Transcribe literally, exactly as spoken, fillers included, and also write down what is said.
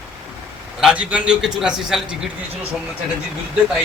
রাজীব গান্ধী ওকে চুরাশি সালে টিকিট দিয়েছিল সোমনাথ চ্যাটার্জির বিরুদ্ধে, তাই।